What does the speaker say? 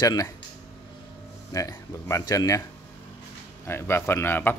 Chân này. Đấy, bàn chân nhé. Đấy, và phần bắp.